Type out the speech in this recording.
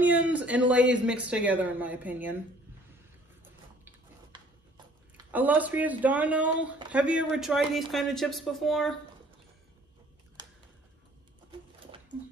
Onions and Lay's mixed together, in my opinion. Illustrious Darno, have you ever tried these kind of chips before?